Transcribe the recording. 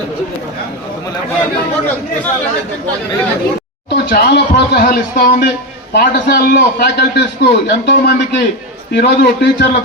చాలా ప్రోత్సాహాలు ఇస్తా ఉంది. పాఠశాలలో ఫ్యాకల్టీస్ కు ఎంతో మందికి ఈరోజు టీచర్ల.